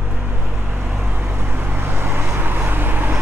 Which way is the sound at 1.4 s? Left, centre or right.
Right.